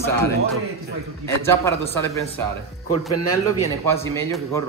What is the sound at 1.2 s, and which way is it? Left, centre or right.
A man's voice, centre.